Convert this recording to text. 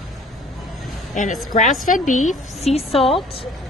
And it's grass-fed beef, sea salt,